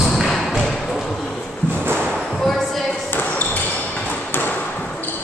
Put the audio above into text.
4-6.